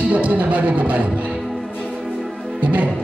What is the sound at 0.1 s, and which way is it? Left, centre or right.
Speech, right.